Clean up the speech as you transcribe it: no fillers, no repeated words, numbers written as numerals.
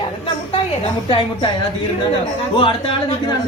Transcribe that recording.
മുട്ടായി. മുട്ടായി മുട്ടായി. ആ തീർന്നു. ഓ, അടുത്ത ആള് നിൽക്കുന്നുണ്ട്.